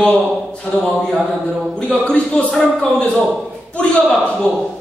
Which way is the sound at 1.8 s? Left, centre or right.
Left.